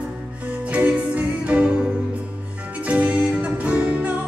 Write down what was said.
Thik si lo i thik na phun.